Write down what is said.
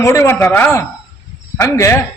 ಮೋಡಿ ಮಾಡ್ತಾರ? ಹಂಗೆ.